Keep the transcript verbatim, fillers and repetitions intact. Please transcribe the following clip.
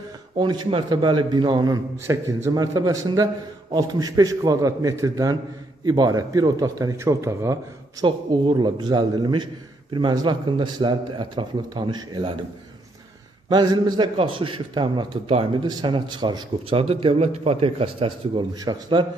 on iki mərtəbəli binanın səkkizinci mərtəbəsində altmış beş kvadrat metrdən ibarət bir otaqdan iki otağa çox uğurla düzəldilmiş bir mənzil haqqında sizləri ətraflı tanış elədim. Mənzilimizdə qaz, su, işıq təminatı daimidir, sənəd çıxarış kupçadır, dövlət ipotekası təsdiq olunmuş şəxslər.